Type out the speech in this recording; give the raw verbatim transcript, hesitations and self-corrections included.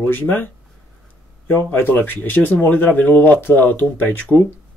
Uložíme. Jo, a je to lepší. Ještě bychom mohli teda vynulovat uh, tomu P.